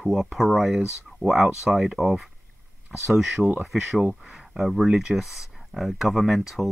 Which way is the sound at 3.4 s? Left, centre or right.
Right.